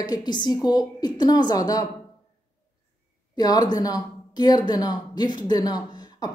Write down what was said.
कि किसी को इतना ज़्यादा प्यार देना, केयर देना, गिफ्ट देना।